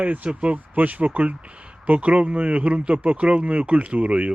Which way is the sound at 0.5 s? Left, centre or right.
Right.